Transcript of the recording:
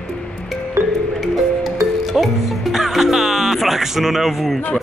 Ops. Flax non è ovunque.